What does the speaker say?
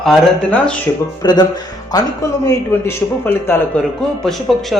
ఆరాధన శుభప్రదం. అనుకూలమైనటువంటి శుభ ఫలితాల కొరకు పశుపక్ష.